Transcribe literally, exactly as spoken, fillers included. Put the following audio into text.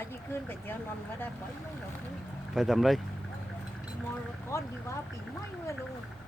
ที่ขึ้นไปเที่ยวนอนไม่ได้ไปไม่หรอก ไปทำไร มรกอนที่ว่าปีใหม่เว้ยลุง.